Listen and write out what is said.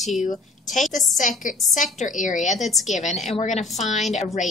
To take the sector area that's given, and we're going to find a radius.